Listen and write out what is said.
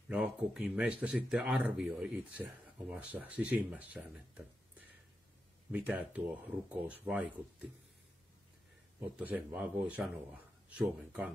No, kukin meistä sitten arvioi itse omassa sisimmässään, että mitä tuo rukous vaikutti. Mutta sen vaan voi sanoa, Suomen kansa.